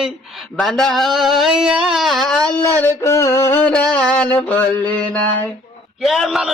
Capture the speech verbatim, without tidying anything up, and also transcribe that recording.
বান্দা হইয়া আল্লাহর কোরআন পড়লি নাই। কে মানুষ?